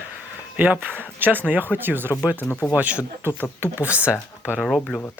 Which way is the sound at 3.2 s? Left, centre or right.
Right.